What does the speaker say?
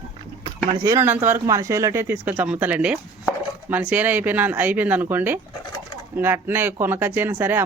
మన చేను ఉన్నంత వరకు మన చేనులోటే తీసుకొచ్చి అమ్ముతాలండి. మన చేను అయిపోయింది అనుకోండి, ఇంకా అట్నే కొనకొచ్చైనా సరే.